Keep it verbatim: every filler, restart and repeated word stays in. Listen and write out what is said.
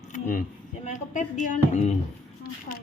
อืม ใช่ไหมก็แป๊บเดียวแหละ อืม ไฟ